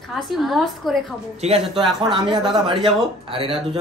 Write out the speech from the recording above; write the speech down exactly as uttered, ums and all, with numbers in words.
খাসি মস্ত করে খাবো। ঠিক আছে, তো এখন আমি আর দাদা বাড়ি যাবো, আর এরা দুজন।